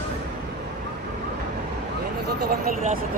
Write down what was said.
এখানে যত বাঙালিরা আছে।